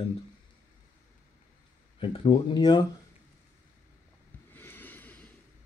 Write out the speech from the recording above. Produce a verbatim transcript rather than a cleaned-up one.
Ein Knoten hier.